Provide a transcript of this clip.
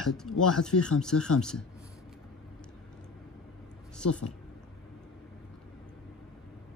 1 في 5 5، 0.